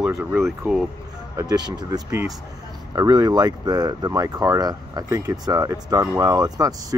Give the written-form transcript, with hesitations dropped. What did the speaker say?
Is a really cool addition to this piece. I really like the micarta. I think it's done well. It's not